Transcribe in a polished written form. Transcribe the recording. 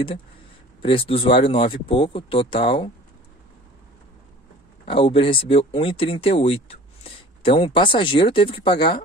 Preço do usuário 9 e pouco, total. A Uber recebeu 1,38. Então o passageiro teve que pagar.